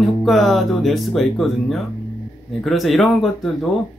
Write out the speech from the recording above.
효과도 낼 수가 있거든요. 네, 그래서 이런 것들도